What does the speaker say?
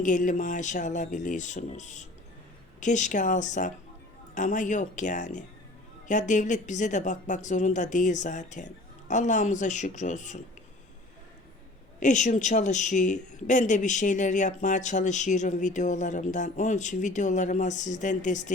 Engelli maaşı alabiliyorsunuz. Keşke alsam ama yok yani. Ya devlet bize de bakmak zorunda değil zaten. Allah'ımıza şükrolsun. Eşim çalışıyor. Ben de bir şeyler yapmaya çalışıyorum videolarımdan. Onun için videolarıma sizden destek.